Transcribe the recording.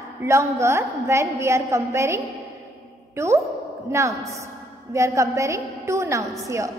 longer when we are comparing two nouns. We are comparing two nouns here.